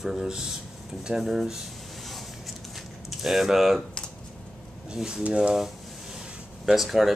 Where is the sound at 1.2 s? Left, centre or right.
Centre.